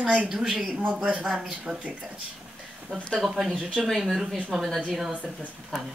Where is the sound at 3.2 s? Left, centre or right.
Centre.